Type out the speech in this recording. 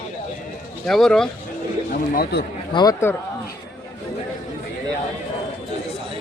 ಯಾವೂರು? ನಮ್ಮ ಮಾವತೂರು. ಮಾವತ್ತೂರು.